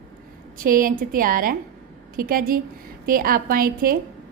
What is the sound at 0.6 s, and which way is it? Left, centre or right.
A woman's voice, right.